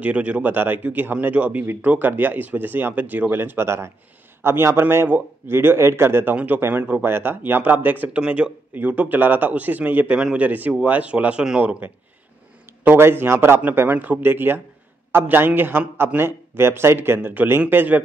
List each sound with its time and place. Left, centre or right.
0.0 s speech: centre
12.8 s speech: right
13.7 s speech: right